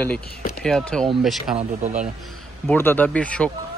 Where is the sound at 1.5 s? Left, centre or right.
Right.